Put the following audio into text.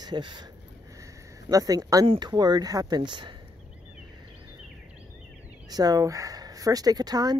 If nothing untoward happens. So, first Ikatan,